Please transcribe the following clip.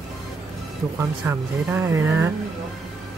ดูความฉ่ำใช้ได้เลยนะ